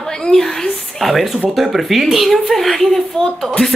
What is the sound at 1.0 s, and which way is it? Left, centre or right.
A woman's voice, centre.